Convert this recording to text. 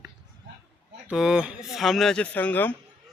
তো সামনে আছে সঙ্গম।